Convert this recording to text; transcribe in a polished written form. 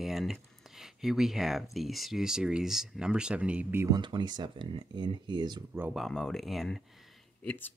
And here we have the Studio Series number 70 B127 in his robot mode, and it's